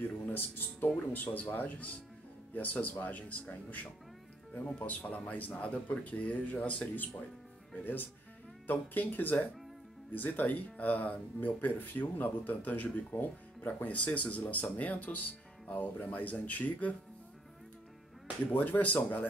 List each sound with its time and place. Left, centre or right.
0.0 s music: left
1.1 s speech: left
7.8 s speech: left
13.7 s speech: left
18.5 s speech: left